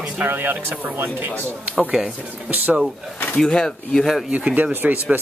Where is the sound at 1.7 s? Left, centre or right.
Centre.